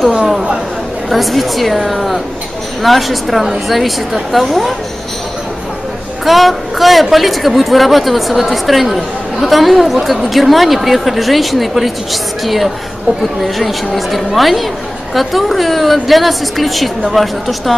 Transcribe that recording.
Что развитие нашей страны зависит от того, какая политика будет вырабатываться в этой стране. И потому вот как бы в Германии приехали женщины, политические опытные женщины из Германии, которые для нас исключительно важно, то, что